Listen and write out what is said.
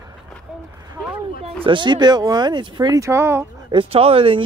So she built one. It's pretty tall. It's taller than you.